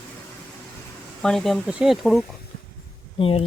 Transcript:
પાણી તો એમ તો છે થોડુંક.